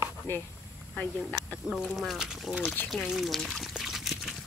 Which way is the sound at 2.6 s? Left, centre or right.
Left.